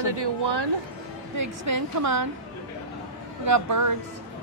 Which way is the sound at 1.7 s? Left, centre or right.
Right.